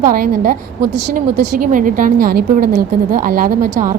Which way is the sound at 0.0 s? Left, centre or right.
Right.